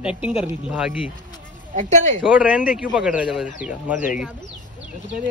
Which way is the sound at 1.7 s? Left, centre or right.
Right.